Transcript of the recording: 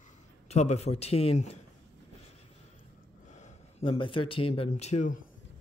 12 by 14, 11 by 13, bedroom 2.